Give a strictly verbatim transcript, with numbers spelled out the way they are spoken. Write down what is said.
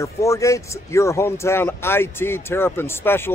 Four Gates, your hometown I T Terrapin special.